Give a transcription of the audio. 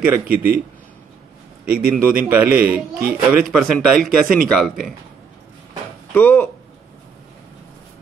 के रखी थी एक दिन दो दिन पहले कि एवरेज परसेंटाइल कैसे निकालते हैं। तो।